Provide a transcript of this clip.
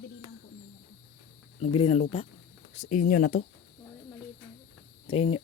Bili lang po nila. Nagbili ng lupa? Sa inyo na to? Maliit lang po. Sa inyo.